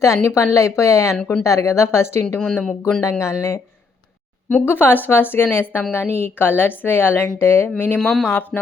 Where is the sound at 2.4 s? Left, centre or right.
Centre.